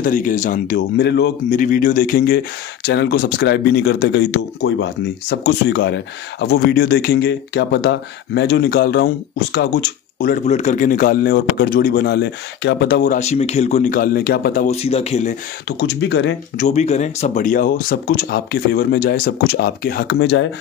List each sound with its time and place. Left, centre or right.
0.0 s speech: left
15.8 s speech: left
16.6 s speech: left